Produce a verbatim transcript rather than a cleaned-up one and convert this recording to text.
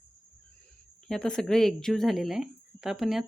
हे आता सगळं एकजीव झालेलं आहे. आता आपण यात.